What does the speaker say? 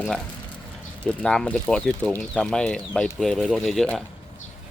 งอะ จุดน้ำมันจะเกาะที่สูงทำให้ใบเปื่อยใบร่วงเยอะๆฮะ